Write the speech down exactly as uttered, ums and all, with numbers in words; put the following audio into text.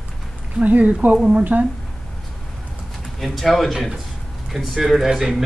Can I hear your quote one more time? Intelligence considered as a